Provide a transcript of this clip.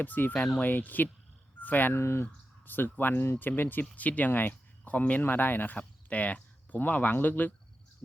FC แฟนมวยคิด แฟนศึก ONE Championship คิดยังไง คอมเมนต์มาได้นะครับ แต่ผมว่าหวังลึกๆ